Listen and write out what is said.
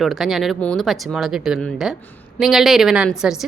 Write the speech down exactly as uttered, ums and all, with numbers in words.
കൊടുക്കാം. ഞാനൊരു മൂന്ന് പച്ചമുളക് ഇട്ടിട്ടുണ്ട്. നിങ്ങളുടെ എരിവിനനുസരിച്ച്.